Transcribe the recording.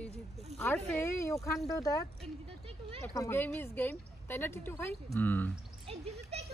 Arfi, you can do that. Game is game, তাই না টিটু ভাই? হুম।